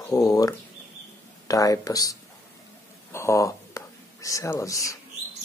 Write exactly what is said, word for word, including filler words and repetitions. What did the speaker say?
Four types of cells.